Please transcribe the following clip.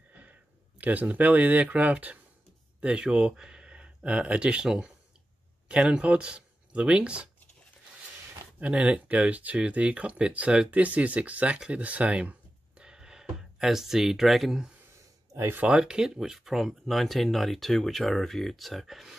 Goes in the belly of the aircraft. There's your additional cannon pods for the wings. And then it goes to the cockpit. So this is exactly the same as the Dragon A5 kit, which from 1992, which I reviewed. So